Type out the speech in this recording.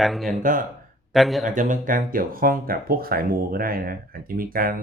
การเงินอาจจะเป็นการเกี่ยวข้องกับพวกสายมูก็ได้นะอาจจะมีการ